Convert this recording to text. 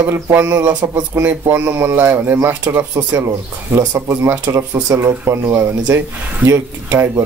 तपाईँले पढ्नु, ल सपोज कुनै पढ्नु मन लाग्यो भने master of social work, ल suppose master of social work पढ्नुभयो भने चाहिँ यो टाइप।